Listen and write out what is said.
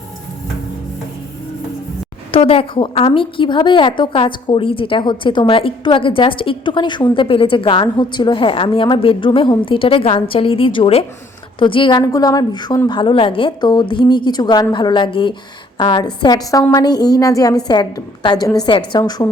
তো দেখো আমি কিভাবে এত কাজ করি, যেটা হচ্ছে তোমরা একটু আগে জাস্ট একটুখানি শুনতে পেলে যে গান হচ্ছিল। হ্যাঁ, আমি আমার বেডরুমে হোম থিয়েটারে গান চালিয়ে দিই জোরে। তো যে গানগুলো আমার ভীষণ ভালো লাগে, তো ধিমি কিছু গান ভালো লাগে। আর স্যাড সং মানে এই না যে আমি স্যাড তার জন্য স্যাড সং শুনবো।